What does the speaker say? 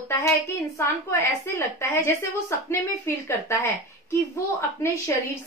होता है कि इंसान को ऐसे लगता है जैसे वो सपने में फील करता है कि वो अपने शरीर।